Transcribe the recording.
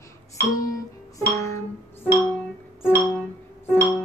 4 3 2 2 2.